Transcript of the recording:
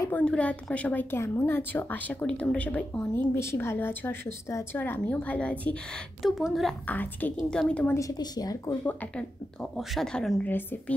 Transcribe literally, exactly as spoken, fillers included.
বন্ধুরা, তোমরা সবাই কেমন আছো? আশা করি তোমরা সবাই অনেক বেশি ভালো আছো আর সুস্থ আছো, আর আমিও ভালো আছি। তো বন্ধুরা, আজকে কিন্তু আমি তোমাদের সাথে শেয়ার করব একটা অসাধারণ রেসিপি।